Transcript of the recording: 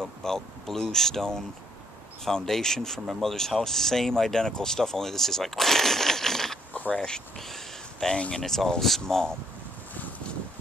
About blue stone foundation for my mother's house. Same identical stuff, only this is like crashed, bang, and it's all small.